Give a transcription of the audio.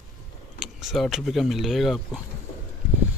60 रुपये का मिल जाएगा आपको।